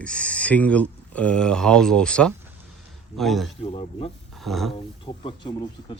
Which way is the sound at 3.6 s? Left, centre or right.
Centre.